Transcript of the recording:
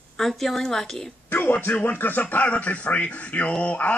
I'm feeling lucky. Do what you want, 'cause a pirate is free. You are.